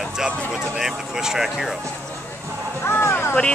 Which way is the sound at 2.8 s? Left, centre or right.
Left.